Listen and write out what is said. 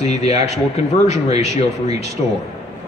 See the actual conversion ratio for each store.